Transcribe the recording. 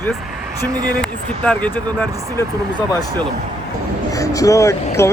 Şimdi gelin İskitler Gece Dönercisiyle turumuza başlayalım. Şuna bak.